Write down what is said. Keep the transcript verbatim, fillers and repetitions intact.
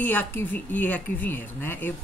E aqui, e aqui vieram, né? Eu